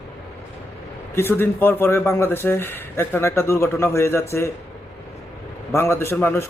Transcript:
কিছুদিন পর পরে বাংলাদেশে একটা না একটা দুর্ঘটনা হয়ে যাচ্ছে। বাংলাদেশের মানুষ।